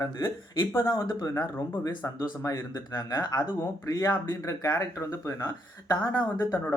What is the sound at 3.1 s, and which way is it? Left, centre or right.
Speech, left.